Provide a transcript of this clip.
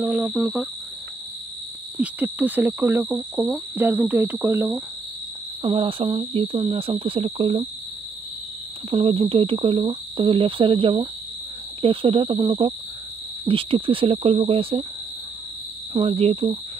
লগে লগে আপোনালোকৰ ষ্টেটটো চিলেক্ট কৰিলে ক'ব, যাৰ যোনটো সেইটো কৰি ল'ব। আমাৰ আছাম হয় যিহেতু, আমি আছামটো চিলেক্ট কৰি ল'ম। আপোনালোকৰ যোনটো সেইটো কৰি ল'ব। তাৰপিছত লেফ্ট ছাইডত যাব। লেফ্ট ছাইডত আপোনালোকক ডিষ্ট্ৰিক্টটো চিলেক্ট কৰিব কৈ আছে। আমাৰ যিহেতু।